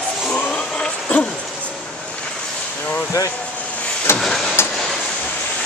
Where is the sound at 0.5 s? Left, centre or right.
Centre.